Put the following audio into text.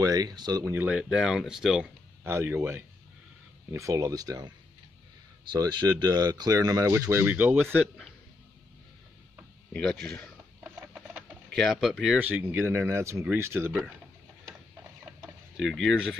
Way so that when you lay it down, it's still out of your way. And you fold all this down. So it should clear no matter which way we go with it. You got your cap up here so you can get in there and add some grease to your gears if